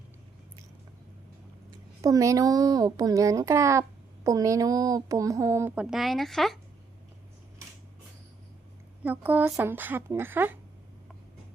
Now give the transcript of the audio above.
ปุ่มเมนู ปุ่มย้อนกลับ ปุ่มเมนู ปุ่ม Home กดได้นะคะ แล้วก็สัมผัสนะคะ